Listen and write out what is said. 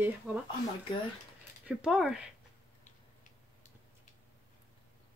Vraiment. Oh my God. J'ai peur.